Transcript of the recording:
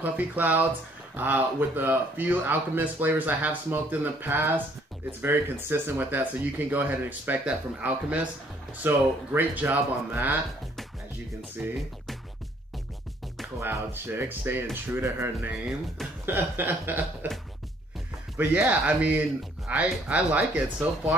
Puffy Clouds, with a few Alchemist flavors I have smoked in the past, it's very consistent with that, so you can go ahead and expect that from Alchemist. So great job on that. As you can see, Cloudchic, staying true to her name. But yeah, I mean, I like it so far.